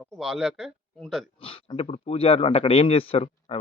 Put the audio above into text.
వాళ్ళకే ఉంటుంది. అంటే ఇప్పుడు పూజారులు అంటే అక్కడ ఏం చేస్తారు?